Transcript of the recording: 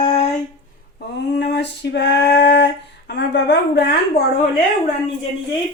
ওম নমঃ শিবায়। আমার বাবা উড়ান বড় হলে উড়ান নিজে নিজেই।